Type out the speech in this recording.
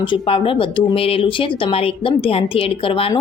આમચૂર powder બધું ઉમેરેલું છે, તો તમારે એકદમ ધ્યાનથી એડ કરવાનું.